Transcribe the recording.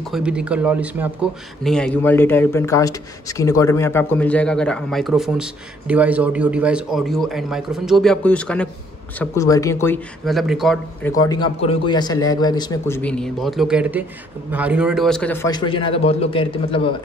कोई भी दिक्कत लॉल इसमें आपको नहीं आएगी। Mobile data, airplane cast, screen recorder में यहाँ पे आपको मिल जाएगा। अगर microphones, device, audio device, audio and microphone जो भी आपको यूज़ करना है सब कुछ वर्किंग, कोई मतलब रिकॉर्डिंग आपको कोई ऐसा लैग वैग इसमें कुछ भी नहीं है। बहुत लोग कह रहे थे, हाँ, रीलोडेड OS का जब फर्स्ट वर्जन आया था बहुत लोग कह रहे थे मतलब।